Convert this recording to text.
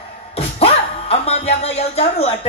ဟာ အမှန်ပြန်က ယောက်ျားတို့အတ